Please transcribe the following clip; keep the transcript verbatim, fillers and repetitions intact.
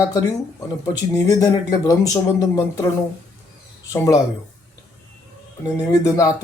કર્યું અને પછી નિવેદન એટલે બ્રહ્મ સંબંધ મંત્રનું સંભળાવ્યો અને નિવેદન.